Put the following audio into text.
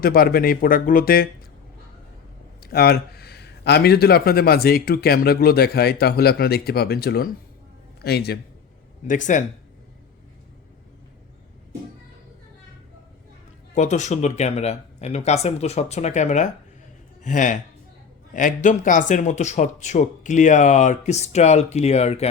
পারবেন এই প্রোডাক্টগুলোতে। আর আমি যদি আপনাদের মাঝে একটু ক্যামেরাগুলো দেখাই তাহলে আপনারা দেখতে পাবেন। চলুন, এই যে দেখছেন কত সুন্দর ক্যামেরা, একদম কাঁচের মতো স্বচ্ছ না ক্যামেরা? হ্যাঁ, একদম কাঁচের মতো স্বচ্ছ, clear, crystal clear.